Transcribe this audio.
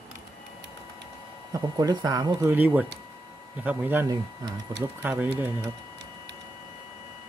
ถ้าผมกดเลข3ก็คือ reverse นะครับหมุนด้านหนึ่งกดลบค่าไปเรื่อยๆนะครับ